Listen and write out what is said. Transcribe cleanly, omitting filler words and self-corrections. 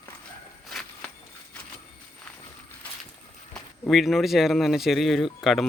വീടിനോട് ചേർന്ന് തന്നെ ചെറിയൊരു